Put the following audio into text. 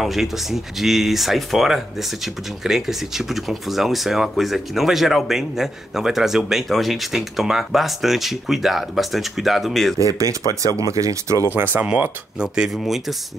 Um jeito assim de sair fora desse tipo de encrenca, esse tipo de confusão. Isso aí é uma coisa que não vai gerar o bem, né? Não vai trazer o bem. Então a gente tem que tomar bastante cuidado, bastante cuidado mesmo. De repente pode ser alguma que a gente trollou com essa moto, não teve muitas.